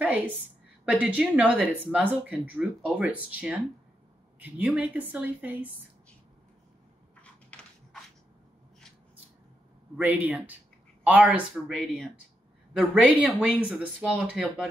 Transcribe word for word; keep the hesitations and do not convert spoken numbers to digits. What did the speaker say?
Face, but did you know that its muzzle can droop over its chin? Can you make a silly face? Radiant. R is for radiant. The radiant wings of the swallowtail butterfly.